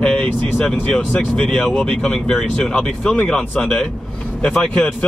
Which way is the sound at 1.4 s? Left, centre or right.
Centre.